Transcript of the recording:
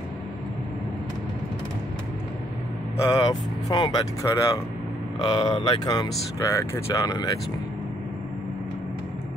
Phone about to cut out. Like, comment, subscribe. Catch y'all on the next one.